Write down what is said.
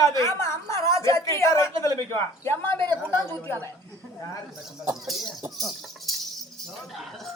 ஆமா, அம்மா ராசாத்தி. ரைட்ல திரும்பிக்குவான். எம்மா பெரிய குண்டான் சுத்தி அவன்.